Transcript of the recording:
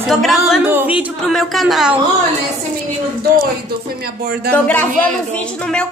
Tô gravando um vídeo pro meu canal. Olha, esse menino doido foi me abordar. Tô gravando um vídeo no meu